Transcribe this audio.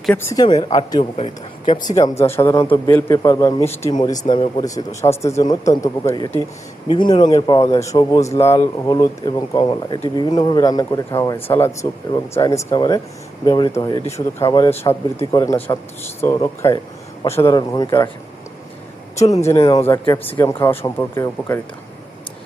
ক্যাপসিকামের ৮টি উপকারিতা। ক্যাপসিকাম, যা সাধারণত বেল পেপার বা মিষ্টি মরিচ নামে পরিচিত, স্বাস্থ্যের জন্য অত্যন্ত উপকারী। এটি বিভিন্ন রঙের পাওয়া যায়, সবুজ, লাল, হলুদ এবং কমলা। এটি বিভিন্নভাবে রান্না করে খাওয়া হয়, সালাদ, স্যুপ এবং চাইনিজ খাবারে ব্যবহৃত হয়। এটি শুধু খাবারের স্বাদ বৃদ্ধি করে না, স্বাস্থ্য রক্ষায় অসাধারণ ভূমিকা রাখে। চলুন জেনে নেওয়া যাক ক্যাপসিকাম খাওয়া সম্পর্কে উপকারিতা।